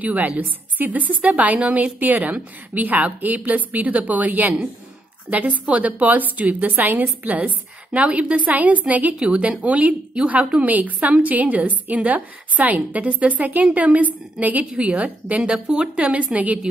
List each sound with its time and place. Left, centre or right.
0.0 s a woman's voice: right